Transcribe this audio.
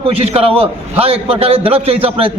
कोशिश करावं, हा एक प्रकारे दडपशाहीचा प्रयत्न.